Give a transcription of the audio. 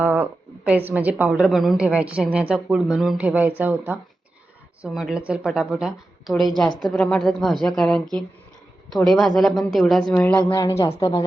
Paste म्हणजे powder बनवून ठेवायची, शेंगदाण्याचा कूट बनवून ठेवायचा होता. सो म्हटलं चल पटापटा थोडे जास्त प्रमाणात भाजूया, कारण की थोडे भाजायला पण तेवढाच वेळ लागणार आणि जास्त भाजायला.